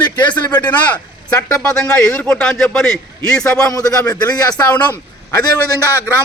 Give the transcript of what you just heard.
కేసులు పెట్టినా చట్టబద్ధంగా ఎదుర్కొంటామని చెప్పని ఈ సభ ముందుగా మేము తెలియజేస్తా ఉన్నాం. అదేవిధంగా గ్రామ